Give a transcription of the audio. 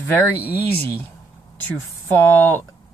Very easy to fall.